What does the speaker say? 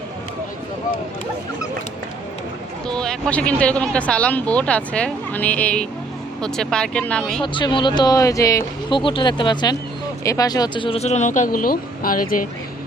তো এক পাশে কিন্তু এরকম একটা সালাম বোট আছে, মানে এই হচ্ছে পার্কের নামে হচ্ছে মূলত এই যে পুকুরটা দেখতে পাচ্ছেন, এ পাশে হচ্ছে ছোটো ছোটো নৌকাগুলো, আর এই যে